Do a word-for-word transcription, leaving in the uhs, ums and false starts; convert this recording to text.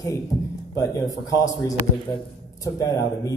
Cape, but you know, for cost reasons, I, I took that out immediately.